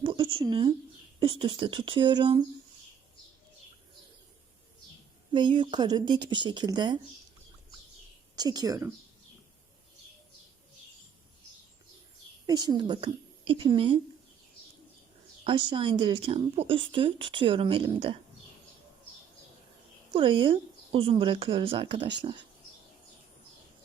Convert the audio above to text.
Bu üçünü üst üste tutuyorum ve yukarı dik bir şekilde çekiyorum. Ve şimdi bakın, ipimi aşağı indirirken bu üstü tutuyorum elimde. Burayı uzun bırakıyoruz arkadaşlar.